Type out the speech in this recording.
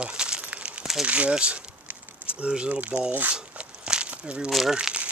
Like this. There's little balls everywhere.